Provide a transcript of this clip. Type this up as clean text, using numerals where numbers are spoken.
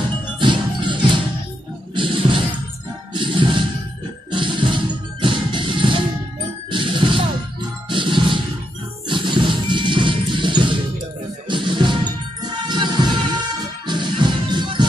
(no speech)